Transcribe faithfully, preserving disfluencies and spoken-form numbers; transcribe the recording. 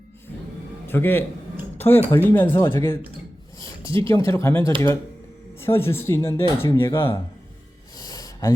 저게 턱에 걸리면서 저게 뒤집기 형태로 가면서 제가 세워질 수도 있는데 지금 얘가 안.